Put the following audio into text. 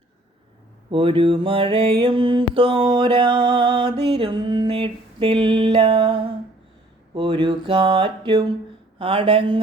ഒരു മഴയും തോരാതിരുന്നിട്ടില്ല, ഒരു കാറ്റും അടങ്ങ.